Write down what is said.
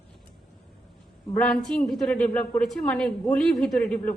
Branching ভিতরে develop করেছে, মানে গলি ভিতরে ডেভেলপ।